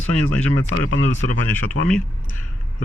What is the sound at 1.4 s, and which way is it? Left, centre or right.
Speech, centre.